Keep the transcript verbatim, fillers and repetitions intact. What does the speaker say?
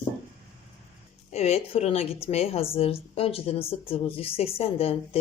Evet, fırına gitmeye hazır. Önceden ısıttığımız yüz seksen.